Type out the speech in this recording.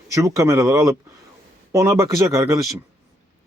Çubuk kameralar alıp ona bakacak arkadaşım.